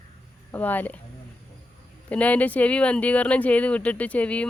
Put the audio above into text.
വാല്. പിന്നെ അതിന്റെ ചെവി വന്ധീകരണം ചെയ്ത് വിട്ടിട്ട് ചെവിയും.